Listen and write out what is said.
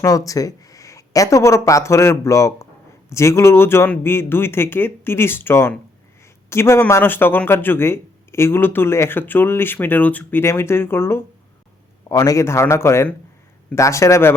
হচ্ছে, এত বড় পাথরের ব্লক যেগুলোর ওজন 2 থেকে 30 টন, কিভাবে মানুষ তখনকার যুগে এগুলো তুলে 140 মিটার উঁচু পিরামিড তৈরি করলো? অনেকে ধারণা করেন দাসেরা।